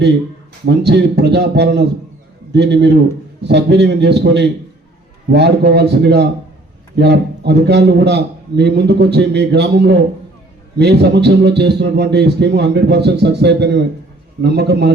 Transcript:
మంచి ప్రజాపాలన దీన్ని మీరు సద్వినియోగం చేసుకొని వాడుకోవాల్సిందిగా ఇలా అధికారులు కూడా మీ ముందుకు వచ్చి మీ గ్రామంలో మీ సమక్షంలో చేస్తున్నటువంటి స్కీము 100% సక్సెస్ అవుతుందని నమ్మకం.